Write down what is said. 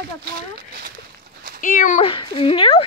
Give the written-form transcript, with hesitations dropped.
No.